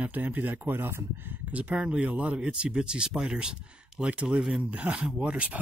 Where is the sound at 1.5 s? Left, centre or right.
Right.